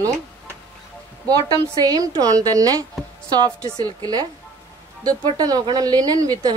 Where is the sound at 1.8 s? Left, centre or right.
Right.